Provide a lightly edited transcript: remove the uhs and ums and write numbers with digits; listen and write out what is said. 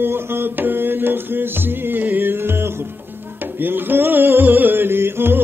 وحب الخسين الآخر يا الغالي.